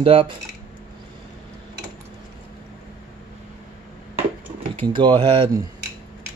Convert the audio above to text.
Up. You can go ahead and